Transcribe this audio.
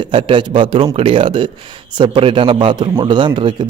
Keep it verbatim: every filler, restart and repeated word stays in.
Attach bathroom கிடையாது, செப்பரேட்டான bathroom ஒன்று தான் இருக்குது.